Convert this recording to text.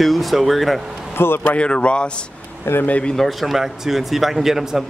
So we're gonna pull up right here to Ross and then maybe Nordstrom Rack too and see if I can get him something.